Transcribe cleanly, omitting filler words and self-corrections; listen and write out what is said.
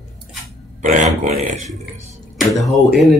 But I am going to ask you this. But the whole internet.